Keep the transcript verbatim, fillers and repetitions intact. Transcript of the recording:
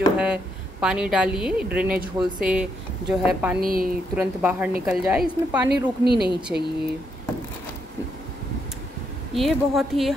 जो है पानी डालिए, ड्रेनेज होल से जो है पानी तुरंत बाहर निकल जाए, इसमें पानी रुकनी नहीं चाहिए। ये बहुत ही।